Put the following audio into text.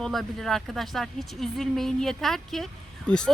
Olabilir arkadaşlar. Hiç üzülmeyin, yeter ki.